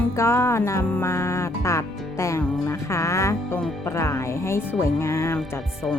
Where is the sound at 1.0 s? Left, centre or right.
Left.